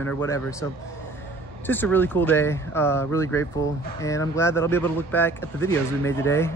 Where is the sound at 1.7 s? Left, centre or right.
Centre.